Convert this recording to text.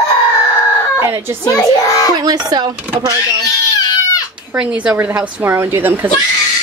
And it just seems pointless, so I'll probably go bring these over to the house tomorrow and do them because it's